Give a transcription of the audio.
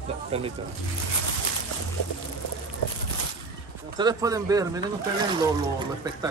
Permítanme. Ustedes pueden ver, miren ustedes lo espectacular.